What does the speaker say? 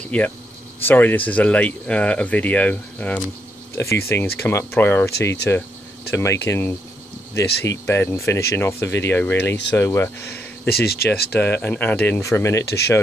Yeah, sorry this is a late video. A few things come up priority to making this heatbed and finishing off the video really. So this is just an add-in for a minute to show